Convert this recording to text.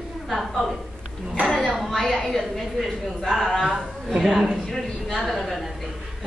တာပေါက်တယ်အဲ့ဒါကြောင့်မမကြီးကအဲ့ဒါသူများကျွေးတဲ့ထမင်းကိုစားလာတာအဲ့ဒါပဲရှင်တို့ဒီငါးတော့တော့နဲ့သိ။